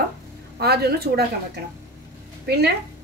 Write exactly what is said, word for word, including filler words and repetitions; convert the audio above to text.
ആദ്യം ഒന്ന് ചൂടാക്കാൻ വെക്കണം. പിന്നെ.